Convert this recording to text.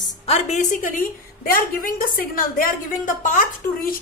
Are basically, they are giving the signal, they are giving the path to reach.